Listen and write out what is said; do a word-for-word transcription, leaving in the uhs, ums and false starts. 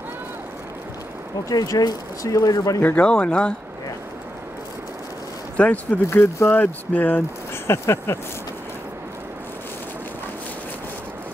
Okay, Jay, see you later, buddy. You're going, huh? Yeah. Thanks for the good vibes, man.